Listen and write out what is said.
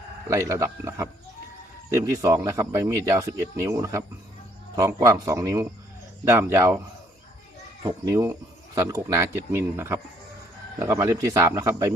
ไล่ระดับนะครับ เล่มที่2นะครับใบมีดยาว 11 นิ้วนะครับ ท้องกว้าง 2 นิ้ว ด้ามยาว 6 นิ้ว สันกกหนา 7 มิลนะครับ แล้วก็มาเล่มที่3นะครับใบ